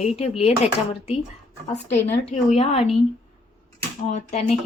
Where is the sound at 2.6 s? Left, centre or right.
Left.